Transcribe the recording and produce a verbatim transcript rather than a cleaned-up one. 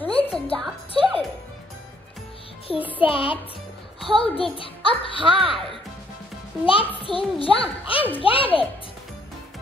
Little dog too. He said, hold it up high. Let him jump and get it.